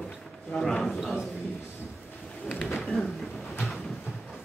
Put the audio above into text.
Grant us peace.